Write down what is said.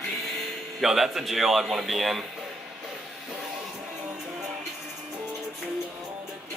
Yo, that's a jail I'd want to be in.